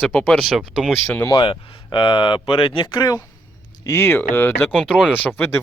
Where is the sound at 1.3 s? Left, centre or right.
Left.